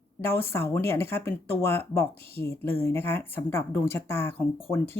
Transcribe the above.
ดาวเสาร์เนี่ยนะคะเป็นตัวบอกเหตุเลยนะคะสำหรับดวงชะตาของคนที่